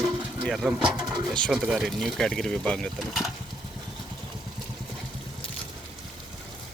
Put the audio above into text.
ఎర్రం యశ్వంత్ గారి new category విభాగం గిత్తలు.